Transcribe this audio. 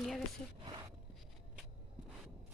গেছে।